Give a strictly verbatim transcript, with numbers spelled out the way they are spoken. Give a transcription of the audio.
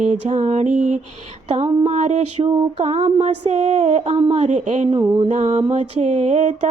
જાણીએ. તમારે શું કામ છે? અમર એનું નામ છે.